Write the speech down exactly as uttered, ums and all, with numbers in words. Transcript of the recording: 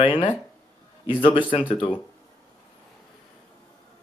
Reigny i zdobyć ten tytuł.